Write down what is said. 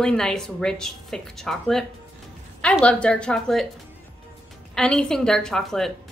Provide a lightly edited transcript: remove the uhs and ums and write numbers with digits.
Really nice, rich, thick chocolate. I love dark chocolate. Anything dark chocolate.